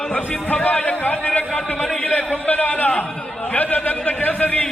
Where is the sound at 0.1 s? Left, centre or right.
Left.